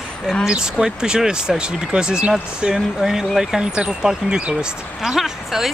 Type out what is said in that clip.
And it's quite picturesque actually, because it's not in any type of park in Bucharest. So.